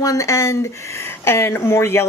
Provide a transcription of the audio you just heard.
One end and more yellow.